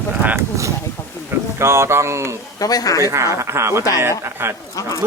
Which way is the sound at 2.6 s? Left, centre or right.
Left.